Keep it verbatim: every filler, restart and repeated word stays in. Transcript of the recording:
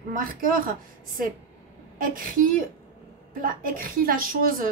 Marqueur, c'est écrit, écrit la chose.